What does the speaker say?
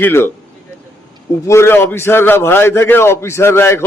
ছিল। উপরে অফিসাররা ভাড়ায় থাকে, অফিসাররা এখন।